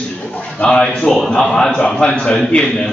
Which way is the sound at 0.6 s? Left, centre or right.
Centre.